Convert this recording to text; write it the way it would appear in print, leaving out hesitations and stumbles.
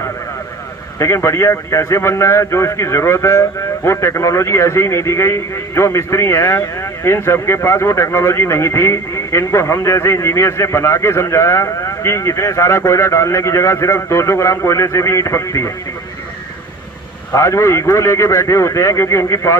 हैं। लेकिन बढ़िया कैसे बनना है, जो इसकी जरूरत है, वो टेक्नोलॉजी ऐसे ही नहीं दी गई। जो मिस्त्री हैं इन सबके पास वो टेक्नोलॉजी नहीं थी। इनको हम जैसे इंजीनियर्स ने बना के समझाया कि इतने सारा कोयला डालने की जगह सिर्फ 200 ग्राम कोयले से भी ईंट पकती है। आज वो ईगो लेके बैठे होते हैं क्योंकि उनकी पास।